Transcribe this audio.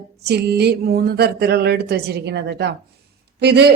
Chilli 3 തരത്തിലുള്ള എടുത്തു വെച്ചിരിക്കുന്നത് കേട്ടോ. അപ്പോൾ ഇത്